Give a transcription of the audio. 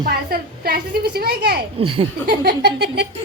Parcel प्लास्टिकची पिशवी आहे काय?